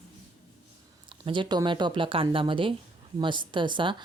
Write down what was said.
म्हणजे टोमॅटो आपला कांदामध्ये मस्त असा.